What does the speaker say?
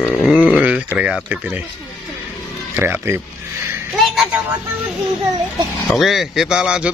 Kreatif ini. Kreatif. Oke, kita lanjut.